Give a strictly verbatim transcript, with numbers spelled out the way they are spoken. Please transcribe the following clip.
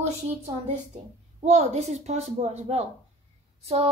Sheets on this thing. Whoa, this is possible as well. So.